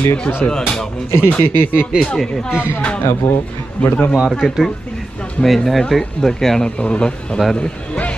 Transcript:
അപ്പോൾ ഇവിടുത്തെ മാർക്കറ്റ് മെയിനായിട്ട് ഇതൊക്കെയാണ് കേട്ടോ ഉള്ളത്. അതായത്.